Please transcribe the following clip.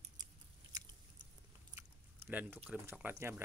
Dan untuk krim coklatnya.